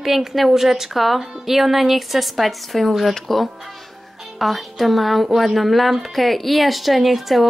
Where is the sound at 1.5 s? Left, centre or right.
Centre.